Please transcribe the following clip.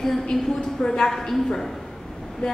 Can input product info.